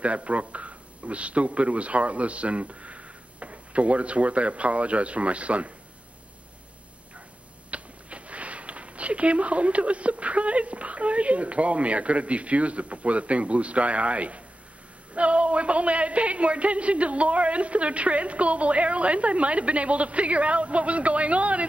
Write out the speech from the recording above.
That, Brooke. It was stupid, it was heartless, and for what it's worth, I apologize for my son. She came home to a surprise party. You should have told me. I could have defused it before the thing blew sky high. Oh, if only I had paid more attention to Laura instead of Transglobal Airlines, I might have been able to figure out what was going on.